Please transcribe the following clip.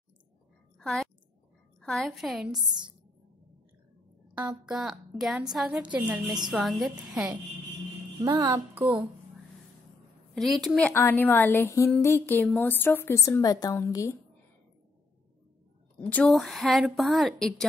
Hi friends, आपका ज्ञान सागर channel में स्वागत है। मैं आपको रीट में आने वाले हिंदी के most of question बताऊंगी जो हर बार एग्जाम।